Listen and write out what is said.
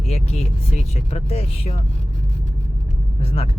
Які свідчать про те, що знак.